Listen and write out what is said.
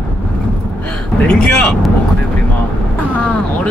민규야. 그래 그래 마.